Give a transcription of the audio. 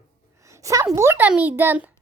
Sen burada mıydın?